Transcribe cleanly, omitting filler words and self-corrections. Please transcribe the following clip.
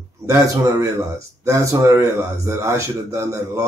That's when I realized. That's when I realized that I should have done that a lot.